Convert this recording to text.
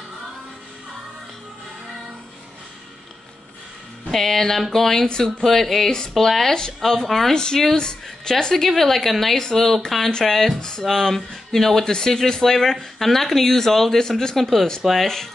And I'm going to put a splash of orange juice just to give it like a nice little contrast, you know, with the citrus flavor. I'm not going to use all of this. I'm just going to put a splash.